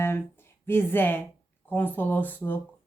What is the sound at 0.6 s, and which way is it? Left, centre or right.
Speech, left.